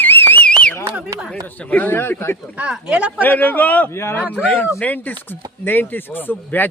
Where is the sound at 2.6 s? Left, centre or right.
Centre.